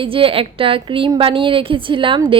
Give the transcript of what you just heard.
এই যে একটা ক্রিম বানিয়ে রেখেছিলাম।